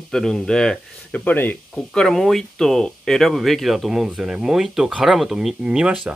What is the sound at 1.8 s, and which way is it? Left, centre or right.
Speech, centre.